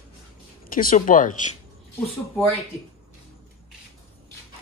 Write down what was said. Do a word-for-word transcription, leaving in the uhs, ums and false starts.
Que suporte? O suporte.